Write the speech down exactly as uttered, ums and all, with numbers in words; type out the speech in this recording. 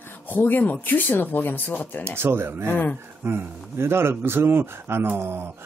方言も、九州の方言もすごかったよね。そうだよね。うん。で、だから、それも、あの、